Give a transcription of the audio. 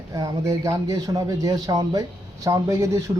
আমাদের গান গেয়ে শোনাবে জে শাওন ভাই। শাওন ভাইকে দিয়ে শুরু।